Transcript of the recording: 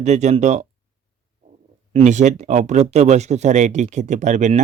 জন্য নিষেধ, অপ্রাপ্তবয়স্ক ছাড়া এটি খেতে পারবেন না।